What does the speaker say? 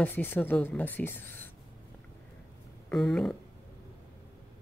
Macizo, dos macizos, 1.